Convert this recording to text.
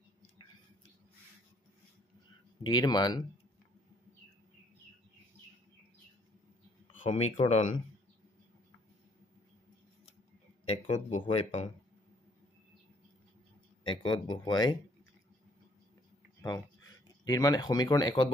ডিৰ মান সমীকৰণ একত বহুৱাই পাওঁ, একত বহুৱাই পাওঁ। ডিৰ মান সমীকৰণ একত।